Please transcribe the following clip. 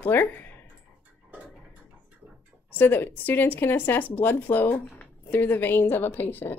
So that students can assess blood flow through the veins of a patient.